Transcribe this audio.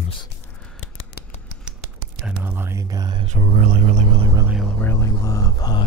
I know a lot of you guys really, really, really, really, really love.